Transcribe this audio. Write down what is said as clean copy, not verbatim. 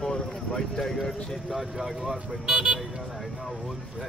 White tiger, cheetah, jaguar, Bengal tiger, hyena, wolf.